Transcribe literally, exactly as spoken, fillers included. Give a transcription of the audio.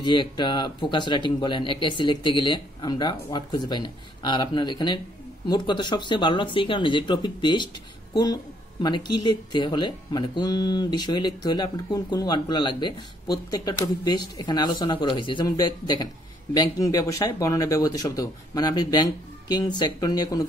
যে একটা focus writing বলেন, একটা এসে লিখতে গেলে আমরা ওয়ার্ড খুঁজে পাই না। আর আপনার এখানে মোট কথা সবচেয়ে ভালো লাগছে এই কারণে যে টপিক বেসড কোন মানে কি লিখতে হলে, মানে কোন বিষয়ে লিখতে হলে আপনার কোন কোন ওয়ার্ডগুলো লাগবে, প্রত্যেকটা টপিক বেসড এখানে আলোচনা করা হয়েছে। যেমন দেখেন, ব্যাংকিং ব্যবসায় বর্ণনা ব্যবহৃত শব্দ, মানে আপনি ব্যাংকিং সেক্টর নিয়ে কোনো।